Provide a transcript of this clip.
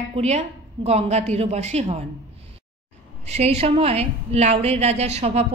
করিয়া গঙ্গা তীরবাসী হন। সেই সময় লাউড়ের রাজার সভাপতি।